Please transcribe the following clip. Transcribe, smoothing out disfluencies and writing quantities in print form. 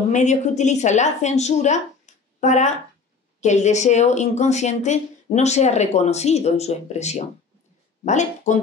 Medios que utiliza la censura para que el deseo inconsciente no sea reconocido en su expresión, ¿vale?